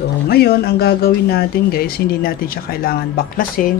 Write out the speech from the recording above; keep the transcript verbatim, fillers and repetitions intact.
So ngayon, ang gagawin natin guys, hindi natin siya kailangan baklasin.